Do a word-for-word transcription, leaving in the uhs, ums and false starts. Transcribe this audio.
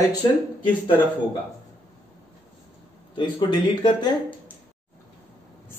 Direction किस तरफ होगा। तो इसको डिलीट करते हैं।